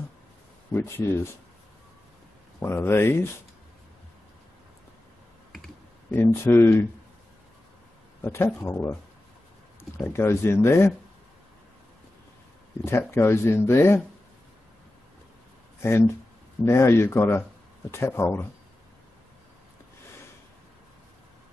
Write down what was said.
which is one of these, into a tap holder. That goes in there, your tap goes in there, and now you've got a tap holder.